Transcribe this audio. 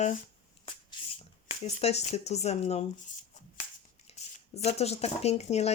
Jesteście tu ze mną. Za to, że tak pięknie.